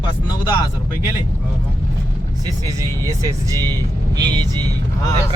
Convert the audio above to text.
5, 9-10 हजार रुपये गेले. हो मग. CCG, SSG, EG. हा.